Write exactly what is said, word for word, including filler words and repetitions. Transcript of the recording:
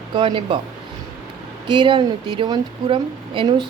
ક અને બ. કેરળનું તિરુવનંતપુરમ, એનું.